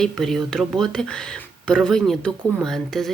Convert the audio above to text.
Період роботи, первинні документи.